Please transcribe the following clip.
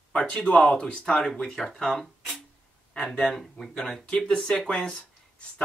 Partido alto, start with your thumb, and then we're gonna keep the sequence.